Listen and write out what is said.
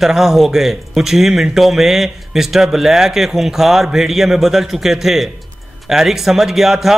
तरह हो गए। कुछ ही मिनटों में मिस्टर ब्लैक एक खूंखार भेड़िए में बदल चुके थे। एरिक समझ गया था।